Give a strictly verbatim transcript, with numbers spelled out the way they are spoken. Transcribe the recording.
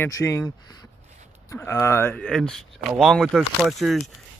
Branching, uh, and along with those clusters,